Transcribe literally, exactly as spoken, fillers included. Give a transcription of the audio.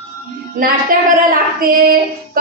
नाश्ता करा लागते.